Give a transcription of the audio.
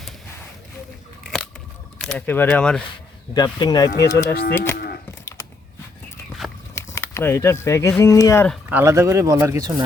একেবারে আমার grafting knife নিয়ে চলে আসছি। না, এটার প্যাকেজিং নিয়ে আর আলাদা করে বলার কিছু নাই।